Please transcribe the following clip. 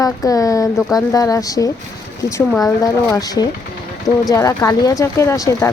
দোকানদার আসে, কিছু মালদারও আসে। তো যারা কালিয়াচকের আসে তারা।